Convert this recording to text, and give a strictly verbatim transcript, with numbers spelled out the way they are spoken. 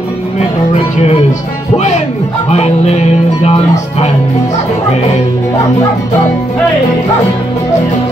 Me breeches when I lived on Stansted Hill. Hey!